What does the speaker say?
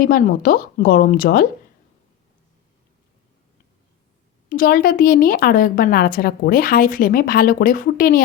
পরিমাণ মতো গরম জল। জলটা দিয়ে নিয়ে আরও একবার নাড়াচাড়া করে হাই ফ্লেমে ভালো করে ফুটিয়ে নেওয়ার।